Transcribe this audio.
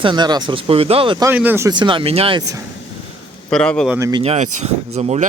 Це не раз розповідали. Там єдине, що ціна міняється, правила не міняються. Замовляйте.